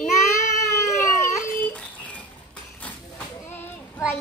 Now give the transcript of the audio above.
Nah.